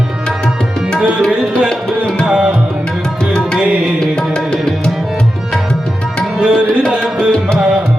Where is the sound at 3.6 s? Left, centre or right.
Right.